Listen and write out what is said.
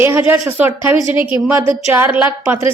2628, જેની કિંમત 4,35.